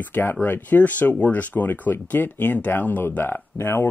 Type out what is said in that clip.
Got right here, so we're just going to click get and download that. Now we're